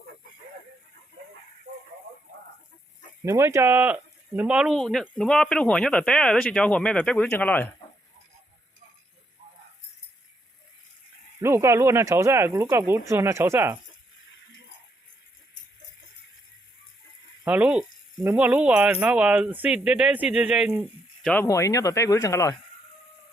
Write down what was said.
Nws muaj ib co, nws muaj ob peb lub huam nyob tom teb tab sis cov huam me tom teb kuv twb tsis nqa los. Lub koj lub nag tshauv xwb, lub koj kuv tsuag nag tshauv xwb. Ho lub, nws muaj lub uas no uas xij deb deb xij ze ze, cov huam nyob tom teb kuv twb tsis nqa los.